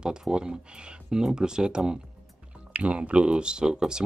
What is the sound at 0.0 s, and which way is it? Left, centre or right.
Speech, centre.